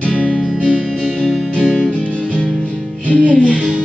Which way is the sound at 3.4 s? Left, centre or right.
Right.